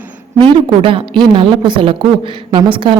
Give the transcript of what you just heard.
మీరు కూడా ఈ నల్లపూసలకు నమస్కారం.